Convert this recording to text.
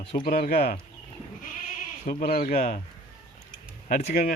சூப்பராக இருக்கா? சூப்பராக இருக்கா? அடிச்சுக்கோங்க.